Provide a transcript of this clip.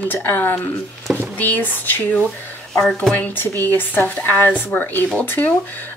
And these two are going to be stuffed as we're able to.